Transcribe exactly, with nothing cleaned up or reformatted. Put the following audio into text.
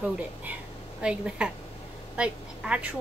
Coat it like that. Like actual.